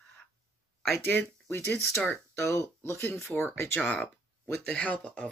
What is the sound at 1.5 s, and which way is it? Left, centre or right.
Speech, left.